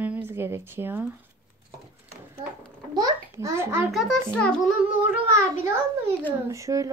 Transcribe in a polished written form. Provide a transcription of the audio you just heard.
Gerekiyor. Bak arkadaşlar, bunun moru var, biliyor muydunuz? Ama şöyle.